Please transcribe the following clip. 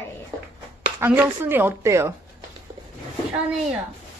안경 쓰니 어때요? 편해요.